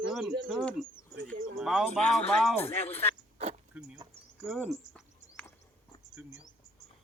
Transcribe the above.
ขึ้นขึ้น เบาเบาเบา ครึ่งนิ้ว ขึ้น ครึ่งนิ้ว